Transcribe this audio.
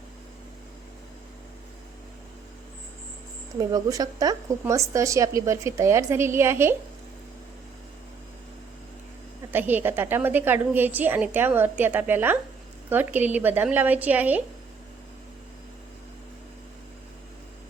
तुम्ही बघू शकता, खूप मस्त अशी आपली बर्फी तयार झालेली आहे. आता ही एका ताटामध्ये काढून घ्यायची आणि त्यावरती आता आपल्याला कट केलेली बदाम लावायची आहे.